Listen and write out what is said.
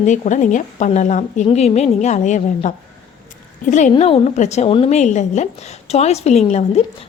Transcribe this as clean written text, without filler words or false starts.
கூட நீங்கள் பண்ணலாம். எங்கேயுமே நீங்கள் அலைய வேண்டாம். இதில் என்ன ஒன்றும் பிரச்சனை ஒன்றுமே இல்லை. இதில் சாய்ஸ் ஃபில்லிங்கில் வந்து